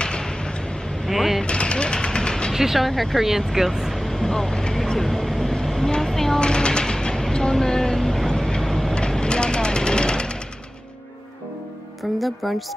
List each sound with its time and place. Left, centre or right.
0.0 s a sound: left
1.0 s vehicle: centre
1.4 s mechanisms: left
2.5 s speech: centre
2.9 s speech: centre
3.2 s speech: centre
3.9 s vehicle: centre
6.4 s music: left
9.2 s vehicle: left
12.2 s speech: centre